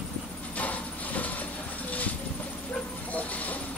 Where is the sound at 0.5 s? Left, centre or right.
Left.